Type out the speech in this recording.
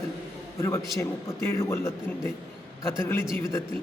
ഒരുപക്ഷെ 37 കൊല്ലത്തിന്റെ കഥകളി ജീവിതത്തിൽ.